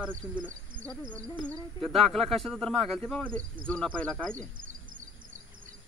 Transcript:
आरक्षण दिलं. ते दाखला कशाचा तर मागायला ते बाबा, ते जुना पहिला काय ते.